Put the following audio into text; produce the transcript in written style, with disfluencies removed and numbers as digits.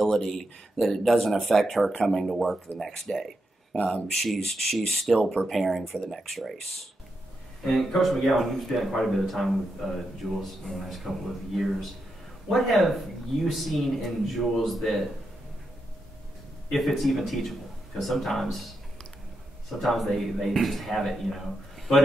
That it doesn't affect her coming to work the next day. She's still preparing for the next race. And Coach McGown, you've spent quite a bit of time with Jules in the last couple of years. What have you seen in Jules that, if it's even teachable, because sometimes they just have it, you know. But